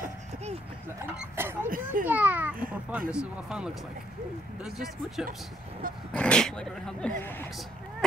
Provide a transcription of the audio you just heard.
For fun, this is what fun looks like. That's just wood chips. Playground has little rocks.